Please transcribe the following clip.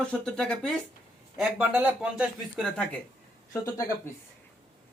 70 টাকা পিস, এক বান্ডালে 50 পিস করে থাকে, 70 টাকা পিস।